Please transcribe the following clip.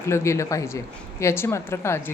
गेलं पाहिजे, याची मात्र काळजी.